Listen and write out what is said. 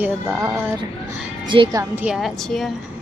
બહાર જે કામથી આવ્યા છીએ.